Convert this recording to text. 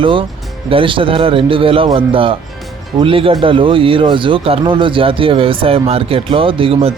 గరిష్ట ధర 2100. ఉల్లిగడ్డలు ఈరోజు కర్నూలు జాతీయ వ్యవసాయ మార్కెట్లో దిగుమతి.